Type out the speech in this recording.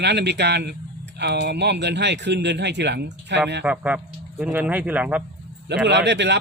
นั้นมีการเอามอบเงินให้คืนเงินให้ทีหลังใช่ไหมฮะ ครับครับคืนเงินให้ทีหลังครับ แล้วพวกเราได้ไปรับ